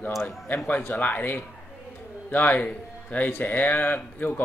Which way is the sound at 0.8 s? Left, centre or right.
Left.